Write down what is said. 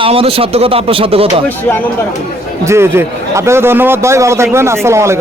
আমাদের সার্থকতা, আপনার সার্থকতা। অবশ্যই আনন্দ আর কি। জি জি, আপনাকে ধন্যবাদ ভাই, ভালো থাকবেন, আসসালামু আলাইকুম।